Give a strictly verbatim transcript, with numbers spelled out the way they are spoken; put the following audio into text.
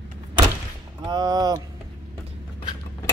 Uh,